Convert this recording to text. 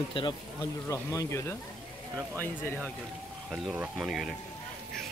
Taraf Halil Rahman Gölü, taraf Ayn Zeliha Gölü. Halil Rahman Gölü. Şu.